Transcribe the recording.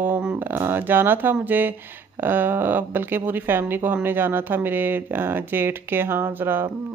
जाना था मुझे, बल्कि पूरी फैमिली को हमने जाना था मेरे जेठ के यहाँ ज़रा।